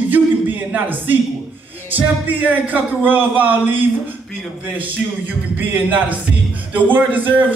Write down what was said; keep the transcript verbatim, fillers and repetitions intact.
You can be and not a sequel. Champion, conqueror of all evil. Be the best you you can be and not a sequel. The world deserves.